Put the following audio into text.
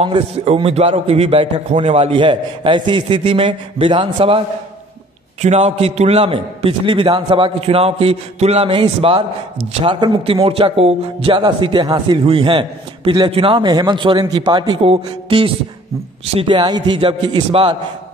कांग्रेस उम्मीदवारों की भी बैठक होने वाली है। ऐसी स्थिति में विधानसभा चुनाव की तुलना में, पिछली विधानसभा के चुनाव की तुलना में इस बार झारखंड मुक्ति मोर्चा को ज़्यादा सीटें हासिल हुई हैं। पिछले चुनाव में हेमंत सोरेन की पार्टी को 30 सीटें आई थी, जबकि इस बार